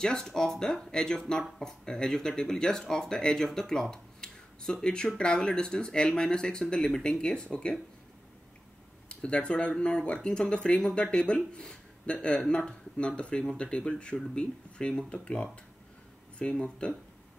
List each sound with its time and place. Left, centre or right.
0.0 s speech: centre
3.9 s a sound: centre
4.8 s speech: centre
9.1 s speech: left